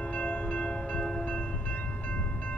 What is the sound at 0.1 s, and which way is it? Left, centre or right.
Music, left.